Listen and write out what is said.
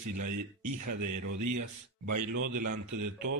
Y la hija de Herodías bailó delante de todos.